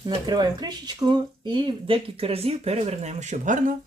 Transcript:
Накриваємо кришечку і декілька разів перевернемо, щоб гарно.